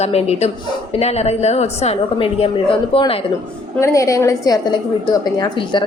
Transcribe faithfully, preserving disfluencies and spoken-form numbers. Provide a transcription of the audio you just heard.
വേണ്ടിയിട്ടും പിന്നെ അല്ലറ ചില്ലറ കുറച്ച് സാധനമൊക്കെ മേടിക്കാൻ വേണ്ടിയിട്ടും ഒന്ന് പോകണമായിരുന്നു. അങ്ങനെ നേരെ ഞങ്ങൾ ചേർത്തലയ്ക്ക് വിട്ടു. അപ്പം ഞാൻ ഫിൽറ്റർ.